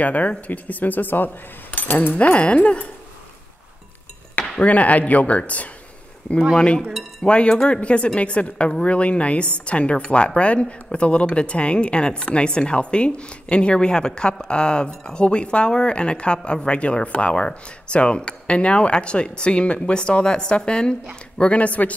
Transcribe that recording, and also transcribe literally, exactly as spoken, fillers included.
Together, two teaspoons of salt. And then we're gonna add yogurt. We Why wanna, yogurt? Why yogurt? Because it makes it a really nice, tender flatbread with a little bit of tang, and it's nice and healthy. In here we have a cup of whole wheat flour and a cup of regular flour. So, and now actually, so you whisked all that stuff in? Yeah. We're gonna switch